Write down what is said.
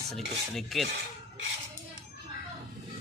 Sedikit-sedikit.